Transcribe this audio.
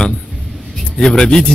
Евровидение.